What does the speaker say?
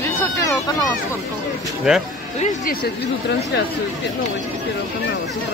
Лицо Первого канала сфоткал. Да? Ну, я здесь веду трансляцию новости Первого канала с утра.